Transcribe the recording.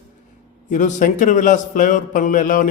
ఈరోజు శంకర్ విలాస్ ఫ్లైఓవర్ పనులు ఎలా ఉన్నాయి?